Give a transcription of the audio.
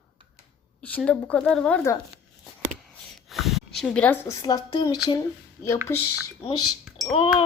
İçinde bu kadar var da. Şimdi biraz ıslattığım için yapışmış.